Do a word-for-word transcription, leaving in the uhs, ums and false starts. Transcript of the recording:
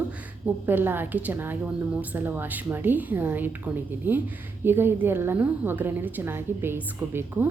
ಉಪ್ಪೆಲ್ಲ ಹಾಕಿ ಚೆನ್ನಾಗಿ ಒಂದು ಮೂರು ಸಲ ವಾಶ್ ಮಾಡಿ ಇಟ್ಕೊಂಡಿದ್ದೀನಿ. ಈಗ ಇದೆಲ್ಲನೂ ಒಗ್ಗರಣೆಯಲ್ಲಿ ಚೆನ್ನಾಗಿ ಬೇಯಿಸ್ಕೋಬೇಕು.